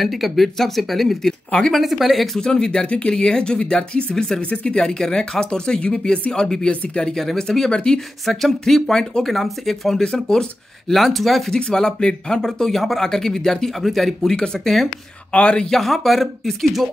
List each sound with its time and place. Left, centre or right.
0.0 s speech: centre
2.4 s speech: centre
6.7 s speech: left
7.0 s speech: centre
8.3 s speech: centre
10.9 s speech: centre
11.5 s speech: centre
14.3 s speech: centre
15.3 s speech: centre